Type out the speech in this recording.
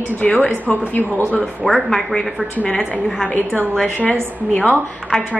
To do is poke a few holes with a fork, microwave it for 2 minutes, and you have a delicious meal. I've tried